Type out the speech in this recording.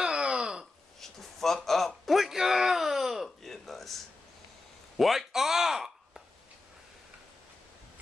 Up! Shut the fuck up. Wake up! Yeah, nice. Wake up!